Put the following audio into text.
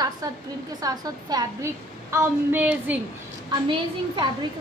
साथ साथ प्रिंट के साथ साथ fabric amazing amazing fabric.